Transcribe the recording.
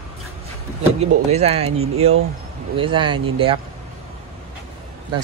Lên cái bộ ghế da nhìn yêu, bộ ghế da nhìn đẹp. Đằng.